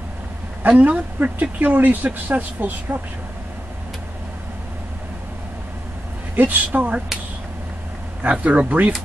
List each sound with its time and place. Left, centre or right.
0.7 s speech: right
6.3 s speech: right
8.2 s speech: right